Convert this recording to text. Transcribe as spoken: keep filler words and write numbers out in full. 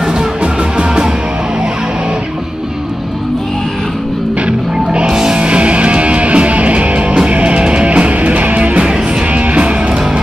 (no speech)